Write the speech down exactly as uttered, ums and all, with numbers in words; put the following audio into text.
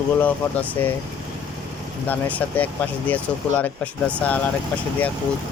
গুলো পড়তাছে। ধানের সাথে এক পাশে দিয়ে চকুল, আরেক পাশে দিয়ে চাল, আরেক পাশে দিয়ে খুদ।